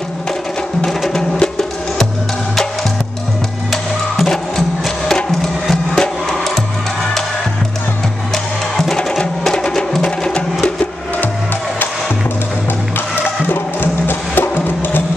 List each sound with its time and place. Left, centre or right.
0.8 s music: centre
3.7 s music: centre
9.4 s music: centre
13.1 s music: left